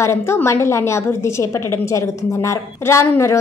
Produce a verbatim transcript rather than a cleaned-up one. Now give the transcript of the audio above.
మండలాన్ని అభివృద్ధి చేపట్టడం జరుగుతుందన్నారు. రానున్న.